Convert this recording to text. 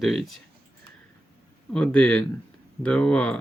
Дивіться. 1, 2.